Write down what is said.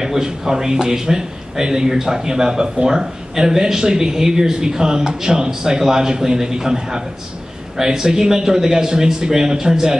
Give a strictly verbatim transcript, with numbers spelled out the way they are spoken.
Which we call re-engagement, right, that you were talking about before. And eventually behaviors become chunks psychologically and they become habits, right? So he mentored the guys from Instagram. It turns out